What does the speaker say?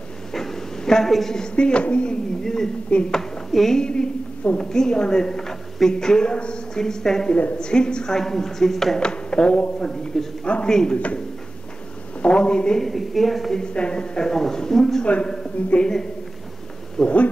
Der eksisterer i individet en evigt fungerende begærstilstand eller tiltrækningstilstand over for livets oplevelse. Og det er denne begærstilstand, der kommer til udtryk i denne rytme.